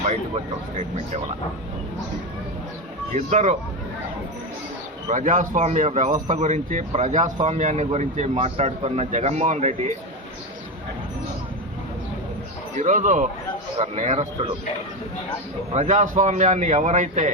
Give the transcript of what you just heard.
బయటకు వచ్చి ఒక స్టేట్మెంట్ ఇవ్వాల. ఇద్దరు ప్రజాస్వామ్య వ్యవస్థ గురించి, ప్రజాస్వామ్యాన్ని గురించి మాట్లాడుతున్న జగన్మోహన్ రెడ్డి ఈరోజు ఒక నేరస్తుడు. ప్రజాస్వామ్యాన్ని ఎవరైతే